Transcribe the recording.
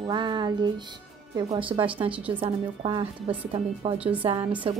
Toalhas. Eu gosto bastante de usar no meu quarto, você também pode usar no seu